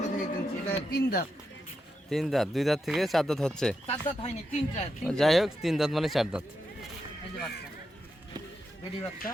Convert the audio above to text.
থেকে কিনছি, এটা তিন দাঁত। তিন দাঁত, দুই দাঁত থেকে চার দাঁত হচ্ছে। চার দাঁত হয়নি, তিন চার। যাই হোক, তিন দাঁত মানে চার দাঁত। এই যে বাচ্চা, বেডি বাচ্চা।